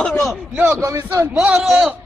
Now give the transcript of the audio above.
No, coming soon. Moro.